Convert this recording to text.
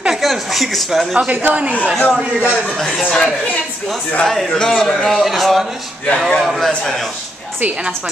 I can't speak Spanish. Okay, go in English. No, you got it. I can't speak Spanish. No, in Spanish? Yeah, you gotta habla español. Sí, en español.